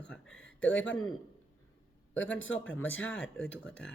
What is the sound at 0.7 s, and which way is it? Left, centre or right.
Speech, left.